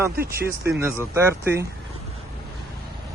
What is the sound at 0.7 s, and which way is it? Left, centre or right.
Speech, centre.